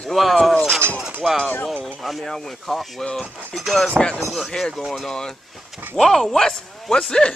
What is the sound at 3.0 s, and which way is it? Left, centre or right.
Speech, centre.